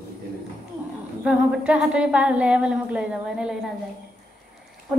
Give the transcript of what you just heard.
ব্ৰহ্মপুত্ৰ সাঁতুৰি পাৰ হ'লেহে বোলে মোক লৈ যাব, এনেই লৈ নাযায়।